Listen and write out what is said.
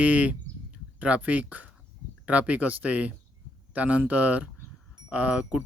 Traffic असते. त्यानंतर.